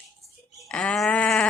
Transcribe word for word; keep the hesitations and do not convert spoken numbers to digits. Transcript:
อ่า